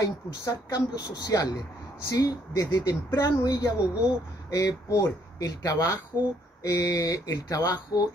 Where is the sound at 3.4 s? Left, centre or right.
Left.